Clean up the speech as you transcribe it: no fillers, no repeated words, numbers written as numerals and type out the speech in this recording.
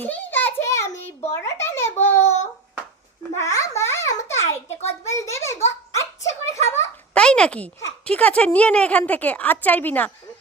ঠিক আছে, আমি বড়টা নেব। মা মা, আমাকে আরেকটা কদবেল দেবে গো, আচ্ছা করে খাবো। তাই নাকি? ঠিক আছে, নিয়ে নে এখান থেকে, আর চাইবি না।